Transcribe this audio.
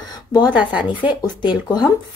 बहुत आसानी से उस तेल को हम